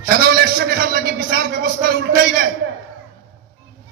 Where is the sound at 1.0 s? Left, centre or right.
Right.